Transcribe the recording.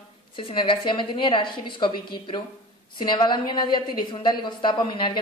σε συνεργασία με την Ιερά Αρχιεπισκοπή Κύπρου, συνέβαλαν για να διατηρηθούν τα λιγοστά απομεινάρια.